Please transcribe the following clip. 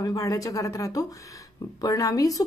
आम्ही भाड्याच्या घरात राहतो, पण आम्ही.